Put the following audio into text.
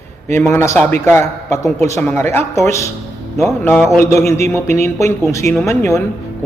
May mga nasabi ka patungkol sa mga reactors, no? Na although hindi mo pininpoint kung sino man yon,